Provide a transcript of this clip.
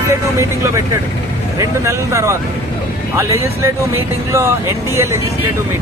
Legislative meeting లో పెట్టాడు 2 నెలల తర్వాత. ఆ లెజిస్లేటివ్ మీటింగ్ లో, NDA legislative meeting.